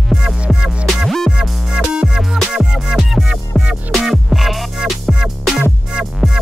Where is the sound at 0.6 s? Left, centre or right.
Centre.